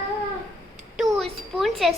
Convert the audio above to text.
2 spoons.